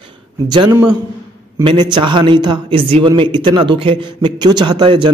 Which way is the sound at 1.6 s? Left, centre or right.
Right.